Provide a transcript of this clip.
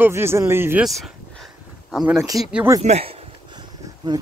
Love yous and leave yous. I'm going to keep you with me. I'm going to